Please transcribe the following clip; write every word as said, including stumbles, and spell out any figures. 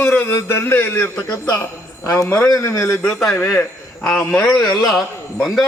ಸಮುದ್ರದ ದಂಡೆಯಲ್ಲಿ ಇರ್ತಕ್ಕಂಥ ಆ ಮರಳಿನ ಮೇಲೆ ಬೀಳ್ತಾ ಇವೆ. ಆ ಮರಳು ಎಲ್ಲ ಬಂಗಾರ.